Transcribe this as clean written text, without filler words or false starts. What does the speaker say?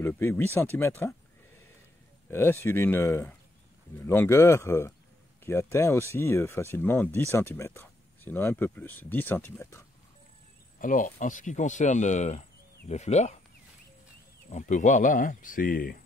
Développé 8 cm, hein, sur une longueur qui atteint aussi facilement 10 cm, sinon un peu plus, 10 cm. Alors, en ce qui concerne les fleurs, on peut voir là, hein, c'est